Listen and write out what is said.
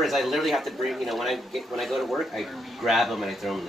I literally have to bring, you know, when I go to work, I grab them and I throw them in the